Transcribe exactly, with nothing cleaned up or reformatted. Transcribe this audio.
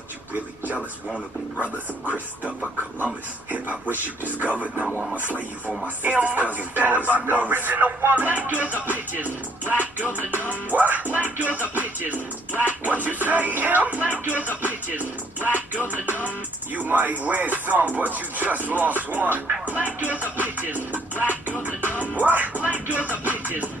You really jealous, wanna be brothers of Christopher Columbus. Hip hop wish you discovered. Now I'ma slay you for my sisters, cousins, daughters, and mothers. Black girls are bitches. Black girls are dumb. What? Black girls are bitches. Black What you say, M? Black girls are bitches. Black girls are dumb. You might win some, but you just lost one. Black girls are bitches. Black girls are dumb. What? Black girls are bitches.